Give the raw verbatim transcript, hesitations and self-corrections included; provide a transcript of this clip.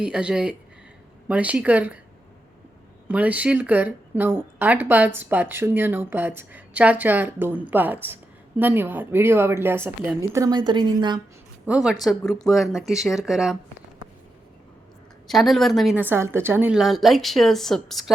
अजय मळशीकर मळशीलकर नऊ आठ पाच पाच शून्य नऊ पाच चार चार दोन पाच. धन्यवाद. व्हिडिओ आवडल्यास आपल्या मित्रमैत्रिणींना व व्हॉट्सअप ग्रुपवर नक्की शेअर करा. चॅनलवर नवीन असाल तर चॅनलला like, share, subscribe.